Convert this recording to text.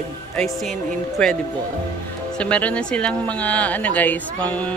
I seen incredible. So meron na silang mga ano guys, pang